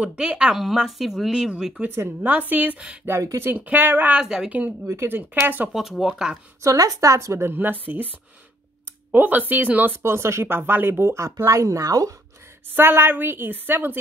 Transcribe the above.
They are massively recruiting nurses, they are recruiting carers, they are recruiting care support workers. So let's start with the nurses. Overseas nurse sponsorship available. Apply now. Salary is